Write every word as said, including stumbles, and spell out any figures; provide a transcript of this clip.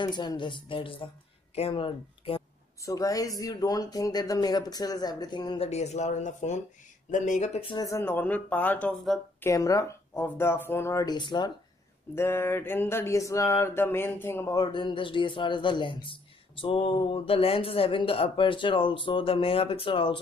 And this, that is the camera. So guys, you don't think that the megapixel is everything in the D S L R in the phone. The megapixel is a normal part of the camera of the phone or D S L R. That in the D S L R, the main thing about in this D S L R is the lens. So the lens is having the aperture also, the megapixel also.